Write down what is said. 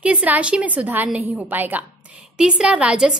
कि इस राशि में सुधार नहीं हो पाएगा। तीसरा, राजस्व।